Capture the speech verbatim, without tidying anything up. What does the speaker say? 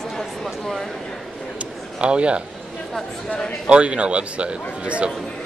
It has a lot more. Oh yeah. That's better. Or even our website. You can just open.